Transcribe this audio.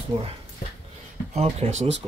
Floor. Okay, so let's go.